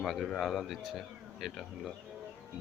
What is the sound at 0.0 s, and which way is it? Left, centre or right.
Speech, centre.